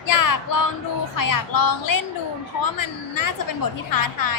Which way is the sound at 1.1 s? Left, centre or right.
Left.